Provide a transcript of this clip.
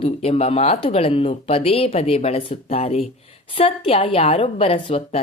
ಎಂಬ ಮಾತುಗಳನ್ನು ಪದೇ ಪದೇ ಬಳಸುತ್ತಾರೆ. ಸತ್ಯ ಯಾರೊಬ್ಬರ ಸ್ವತ್ತಲ್ಲ.